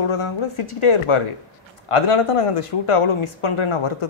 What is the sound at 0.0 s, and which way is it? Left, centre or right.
Speech, left.